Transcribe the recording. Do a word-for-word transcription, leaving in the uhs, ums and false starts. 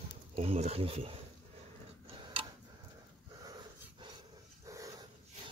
وهم داخلين فيه.